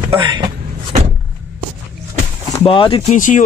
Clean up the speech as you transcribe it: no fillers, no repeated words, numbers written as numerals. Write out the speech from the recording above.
बात इतनी सी।